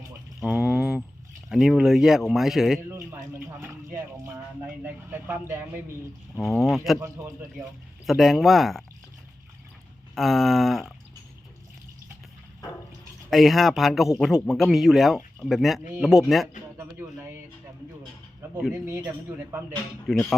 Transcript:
อ๋อ อันนี้มันเลยแยกออกมาเฉย นี่รุ่นใหม่มันทำแยกออกมาในปั๊มแดงไม่มี อ๋อ มีแต่ control ตัวเดียว แสดงว่า ไอ้5,000กับ6,600มันก็มีอยู่แล้ว แบบเนี้ย ระบบเนี้ย แต่มันอยู่ระบบนี้มีแต่มันอยู่ในปั๊มแดง อยู่ในปั๊ม